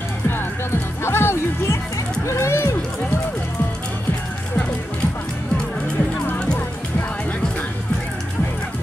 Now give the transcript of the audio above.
Building those houses. Wow, you're dancing! Woohoo! Next time.